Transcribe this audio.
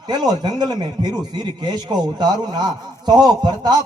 તેલો જંગલ મેં ફીરું, sir cache કો ઉતારું ના, સહો પ્રતાપ.